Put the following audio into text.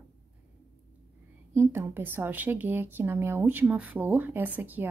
Então, pessoal, cheguei aqui na minha última flor, essa aqui é